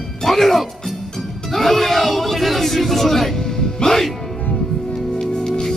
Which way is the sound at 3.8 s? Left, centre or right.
Left.